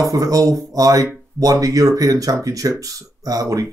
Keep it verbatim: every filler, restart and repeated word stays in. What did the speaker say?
Off with it all, I won the European Championships, uh, or the